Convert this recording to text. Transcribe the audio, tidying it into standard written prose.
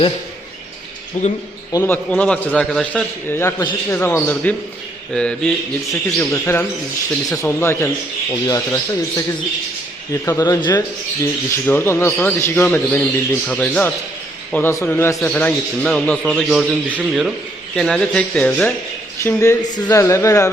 Bugün ona bakacağız arkadaşlar. Yaklaşık ne zamandır diyeyim? Bir 7-8 yıldır falan biz işte lise sondayken oluyor arkadaşlar. 7-8 yıl kadar önce bir dişi gördü. Ondan sonra dişi görmedi benim bildiğim kadarıyla artık. Oradan sonra üniversiteye falan gittim ben. Ondan sonra da gördüğümü düşünmüyorum. Genelde tek de evde. Şimdi sizlerle beraber.